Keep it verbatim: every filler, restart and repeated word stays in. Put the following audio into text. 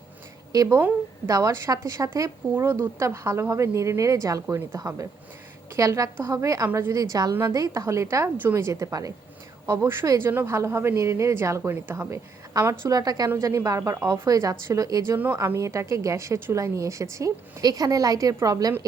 এবং দেওয়ার সাথে সাথে পুরো দুধটা ভালোভাবে নেড়ে নেড়ে জাল করে নিতে হবে। খেয়াল রাখতে হবে, আমরা যদি জাল না দেই তাহলে এটা জমে যেতে পারে। অবশ্যই এজন্য ভালোভাবে নেড়ে নেড়ে জাল করে নিতে হবে। আমার চুলাটা কেন জানি বারবার অফ হয়ে যাচ্ছিলো, এজন্য আমি এটাকে গ্যাসের চুলায় নিয়ে এসেছি। এখানে লাইটের প্রবলেম।